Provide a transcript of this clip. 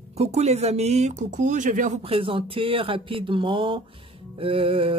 Coucou les amis, coucou, je viens vous présenter rapidement.